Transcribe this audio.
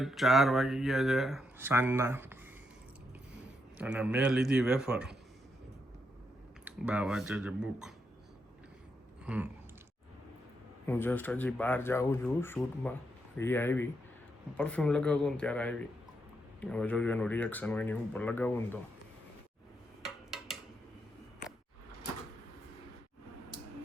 4 વાગી ગયા છે સાંજના અને મેં લીધી વેફર. બા વાંચે છે બુક. હું જસ્ટ હજી બહાર જાઉં છું શૂટમાં. એ આવી, પરફ્યુમ લગાવતો ને ત્યારે આવી. હવે જોજો એનું રિએક્શન હોય, એની ઉપર લગાવું ને તો.